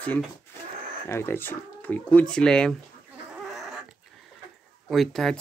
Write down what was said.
Ia uitați și puicuțile. Uitați.